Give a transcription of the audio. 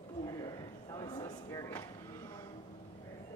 That was so scary.